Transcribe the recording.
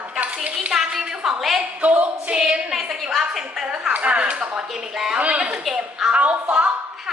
กับซีรีส์การรีวิวของเล่น ทุกชิ้น ใน Skill Up Center ค่ะ วันนี้อยู่กับบอร์ดเกมอีกแล้ว นั่นก็คือเกม Outfox ค่ะ